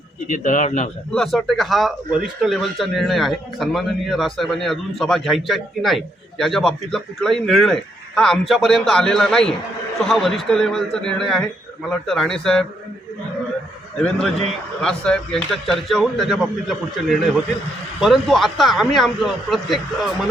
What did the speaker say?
इथे दराडणार का? मला असं वाटतं की हा वरिष्ठ लेवलचा निर्णय आहे. सन्माननीय राजसाहेबांनी अजून सभा घ्यायच्या की नाही याच्या बाबतीतला कुठलाही निर्णय हा आमच्यापर्यंत आलेला नाही आहे. सो हा वरिष्ठ लेवलचा निर्णय आहे. मला वाटतं राणेसाहेब, देवेंद्रजी, राजसाहेब यांच्या चर्चा होऊन त्याच्या बाबतीतले पुढचे निर्णय होतील. परंतु आता आम्ही आमचं प्रत्येक.